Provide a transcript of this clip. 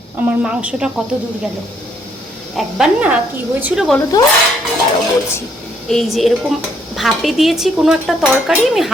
আমার মাংসটা কত দূর গেল। একবার না কি হয়েছিল বলো তো, বলছি, এই যে এরকম ভাপে দিয়েছি কোনো একটা তরকারি আমি।